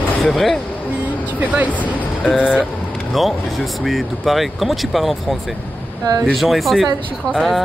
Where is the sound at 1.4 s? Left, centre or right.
Right.